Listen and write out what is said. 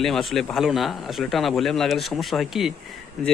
আসলে ভালো না, আসলে টানা ভলিউম লাগালে সমস্যা হয় কি যে।